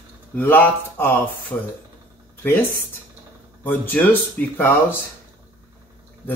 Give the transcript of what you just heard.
Lot of twist, but just because the